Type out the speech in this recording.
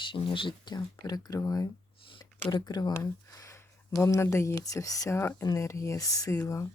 Життя перекриваю, перекриваю. Вам надається вся енергія, сила.